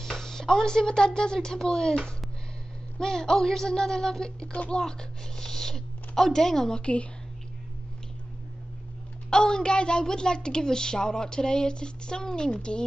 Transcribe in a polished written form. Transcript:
I want to see what that desert temple is. Man, oh, here's another lucky block. Oh, dang, I'm lucky. Oh, and guys, I would like to give a shout out today. It's someone named